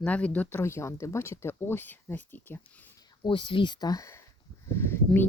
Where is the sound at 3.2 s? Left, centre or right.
Left.